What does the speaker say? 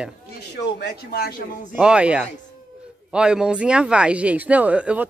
Que show, mete marcha, mãozinha. Olha. Mais. Olha, o mãozinha vai, gente. Não, eu vou.